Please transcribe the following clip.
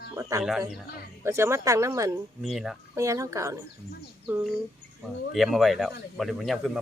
มาตั้งใส่ นี่ละนี่ละเอา ก็จะมาตั้งน้ำมัน นี่ละ พญาทองเก่าเนี่ย อืม อืม เตรียมมาไว้แล้วบริบทย่ำขึ้นมา